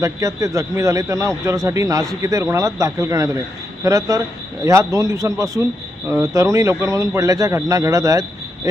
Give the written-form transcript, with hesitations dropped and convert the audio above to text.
धक्क्यात ते जखमी झाले. त्यांना उपचारासाठी नाशिक येथे रुग्णालयात दाखल करण्यात आले. खरं तर ह्या 2 दिवसांपासून तरुणी लोकलमधून पडल्याच्या घटना घडत आहेत.